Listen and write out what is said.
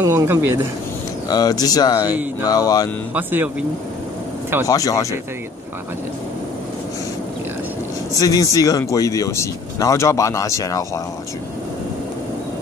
我看别的。接下来我们来玩滑雪溜冰，跳滑雪滑雪，这个滑雪。这一定是一个很诡异的游戏，然后就要把它拿起来，然后滑来滑去。